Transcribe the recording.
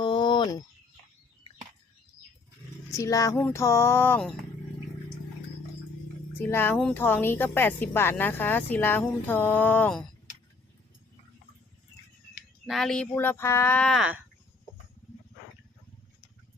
น ศิลาหุ้มทอง ศิลาหุ้มทองนี้ก็80 บาทนะคะ ศิลาหุ้มทอง นาลีบุรพา